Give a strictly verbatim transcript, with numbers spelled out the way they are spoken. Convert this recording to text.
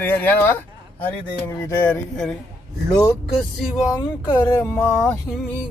හරි හරි යනවා. හරි දෙයියන්ගේ පිට හරි හරි. ලෝක සිවංකර මාහිමි.